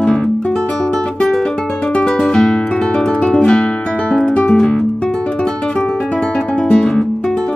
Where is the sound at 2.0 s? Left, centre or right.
Centre.